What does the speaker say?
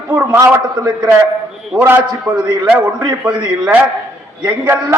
திருப்பூர் மாவட்டத்தில் இருக்கிற ஊராட்சி பகுதியில், ஒன்றிய பகுதியில் எங்கெல்லாம்.